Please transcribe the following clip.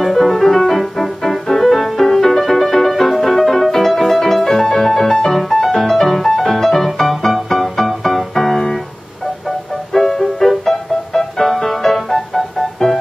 (no speech)